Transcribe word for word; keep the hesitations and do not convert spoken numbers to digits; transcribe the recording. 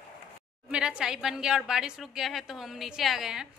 मेरा चाय बन गया और बारिश रुक गया है तो हम नीचे आ गए हैं।